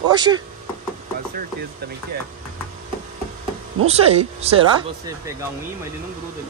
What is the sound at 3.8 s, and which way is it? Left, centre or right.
Speech, centre.